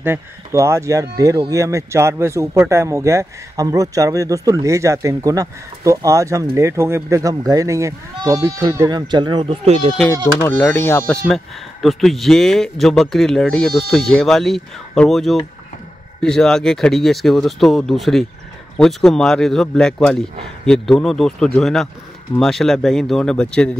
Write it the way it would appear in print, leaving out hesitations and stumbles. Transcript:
हैं। तो आज यार देर हो गई, हमें 4 बजे से ऊपर टाइम हो गया है। हम रोज़ 4 बजे दोस्तों ले जाते हैं इनको ना, तो आज हम लेट हो गए, अभी तक हम गए नहीं हैं। तो अभी थोड़ी देर में हम चल रहे हैं। दोस्तों ये देखें, ये दोनों लड़ रही हैं आपस में। दोस्तों ये जो बकरी लड़ रही है दोस्तों ये वाली, और वो जो आगे खड़ी हुई है इसके वो दोस्तों दूसरी, वो इसको मार रही है दोस्तों ब्लैक वाली। ये दोनों दोस्तों जो है ना माशाल्लाह बहन दोनों ने बच्चे दे।